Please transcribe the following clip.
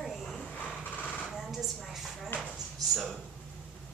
Amanda's my friend. So?